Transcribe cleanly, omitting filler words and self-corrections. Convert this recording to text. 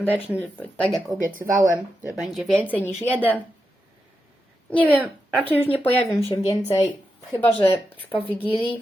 Świąteczny, tak jak obiecywałem, że będzie więcej niż jeden. Nie wiem, raczej już nie pojawią się więcej, chyba że po Wigilii.